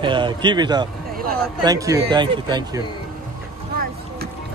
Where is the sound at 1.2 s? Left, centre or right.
Right.